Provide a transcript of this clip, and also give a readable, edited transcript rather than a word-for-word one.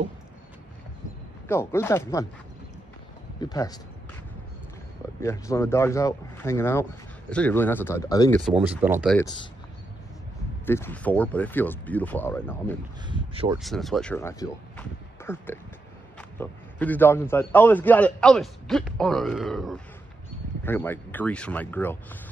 Go to the bathroom, come on. Get past. But yeah, just letting the dogs out, hanging out. It's actually really nice outside. I think it's the warmest it's been all day. It's 54, but it feels beautiful out right now. I'm in shorts and a sweatshirt and I feel perfect. So get these dogs inside. Elvis, get out of it. Elvis, get out of here. I get my grease from my grill.